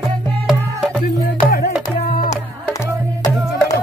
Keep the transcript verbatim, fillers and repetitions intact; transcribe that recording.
मेरा दिल धड़क्या।